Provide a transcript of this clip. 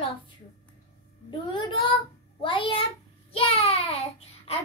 Of you. Do you know who I am? Yes, I'm